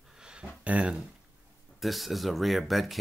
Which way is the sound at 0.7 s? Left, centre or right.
Right.